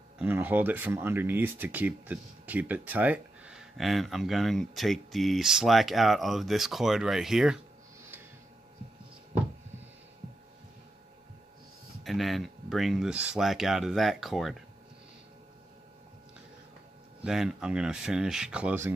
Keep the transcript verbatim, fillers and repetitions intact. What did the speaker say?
I'm gonna hold it from underneath to keep the keep it tight. And I'm gonna take the slack out of this cord right here and then bring the slack out of that cord. Then I'm gonna finish closing.